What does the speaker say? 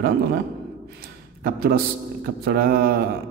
Né? Capturar.